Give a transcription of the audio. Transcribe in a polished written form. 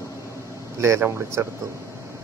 ലേലം വിളിച്ചെടുത്തത്.